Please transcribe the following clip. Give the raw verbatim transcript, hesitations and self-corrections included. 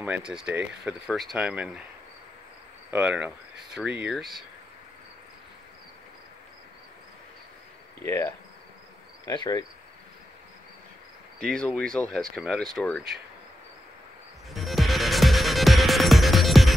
Momentous day for the first time in, oh, I don't know, three years? Yeah, that's right. Diesel Weasel has come out of storage.